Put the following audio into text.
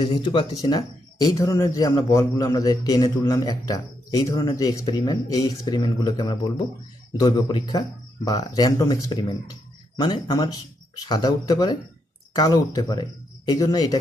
যেহেতু পারতেছি না, এই ধরনের যে আমরা বলগুলো আমরা যে টেনে তুললাম একটা, এই ধরনের যে এক্সপেরিমেন্ট, এই এক্সপেরিমেন্টগুলোকে আমরা বলবো দৈব পরীক্ষা বা র্যান্ডম এক্সপেরিমেন্ট। মানে আমার সাদা উঠতে পারে, কালো উঠতে পারে, এই জন্য এটা।